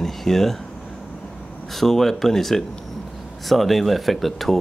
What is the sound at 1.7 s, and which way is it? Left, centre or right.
Speech, centre.